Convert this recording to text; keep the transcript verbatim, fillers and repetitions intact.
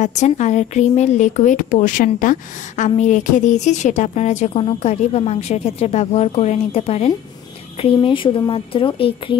পাচ্ছেন। আর ক্রিমের লিকুইড পোর্শনটা আমি রেখে দিয়েছি, সেটা আপনারা যে কোনো কারি বা মাংসের ক্ষেত্রে ব্যবহার করে নিতে পারেন। ক্রিমে শুধুমাত্র এই ক্রিম।